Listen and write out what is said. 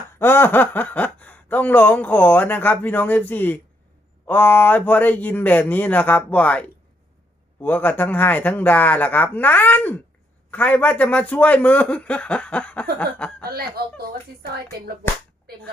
ต้องร้องขอนะครับ พี่น้อง FC อ๋อพอได้ยินแบบนี้นะครับว่า ผัวกับทั้งไห้ทั้งดาล่ะครับ นั่น ใครว่าจะมาช่วยมึง ตอนแรกออกตัวว่าซิซอยเต็มระบบเต็ม